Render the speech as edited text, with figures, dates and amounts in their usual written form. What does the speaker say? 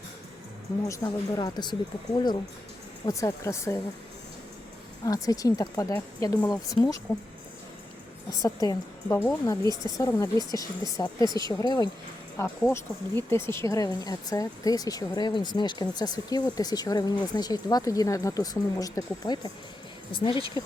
Можна вибирати собі по кольору. Оце красиво. А, це тінь так паде. Я думала, в смужку. Сатин. Бавовна 240 на 260, 1000 гривень, а коштує 2000 гривень, а це 1000 гривень знижки. Ну це суттєво, 1000 гривень, значить, два тоді на ту суму можете купити. Знижечки.